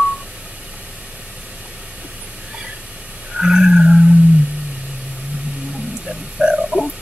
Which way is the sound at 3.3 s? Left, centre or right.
Centre.